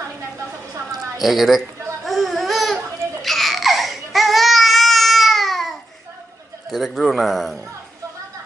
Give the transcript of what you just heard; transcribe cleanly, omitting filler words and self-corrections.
Gedek. Gedek dulu, Nang.